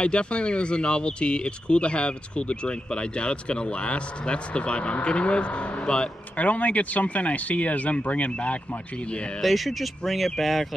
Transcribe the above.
I definitely think it's a novelty. It's cool to have, it's cool to drink, but I doubt it's going to last. That's the vibe I'm getting with, but I don't think it's something I see as them bringing back much either. Yeah. They should just bring it back.